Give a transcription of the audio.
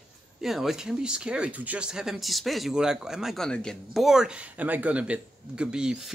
You know, it can be scary to just have empty space. You go like, am I gonna get bored? Am I gonna be